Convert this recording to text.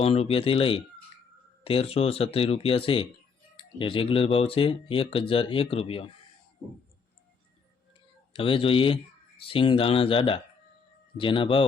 રૂપિયાથી લઈ 1336 રૂપિયા છે. જે રેગ્યુલર ભાવ છે 1001 રૂપિયા. હવે જોઈએ સિંગદાણા જાડા, જેના ભાવ.